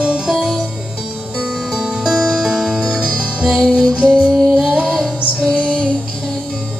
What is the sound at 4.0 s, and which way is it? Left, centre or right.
Music, right.